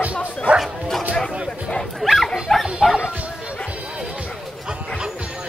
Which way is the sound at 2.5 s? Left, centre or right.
Centre.